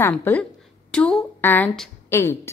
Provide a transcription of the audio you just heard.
Example 2 and 8.